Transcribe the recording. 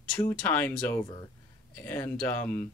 Two times over. And